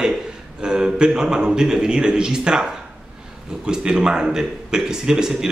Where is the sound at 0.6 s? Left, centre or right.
Centre.